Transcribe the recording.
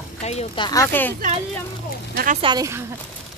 Carioca. Okay. Nakasali lang ako. Nakasali ka.